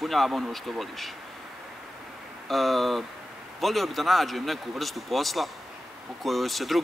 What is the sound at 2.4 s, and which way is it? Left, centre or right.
Speech, centre.